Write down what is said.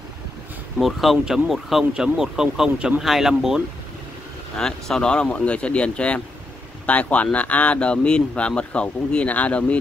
10.10.100.254. Đấy, sau đó là mọi người sẽ điền cho em. Tài khoản là admin và mật khẩu cũng ghi là admin.